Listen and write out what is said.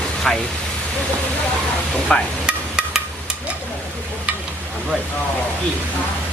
ไข่ ลงไป ตามด้วยแม็กกี้